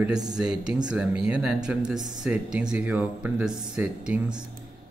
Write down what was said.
Settings from here, and from the settings, if you open the settings,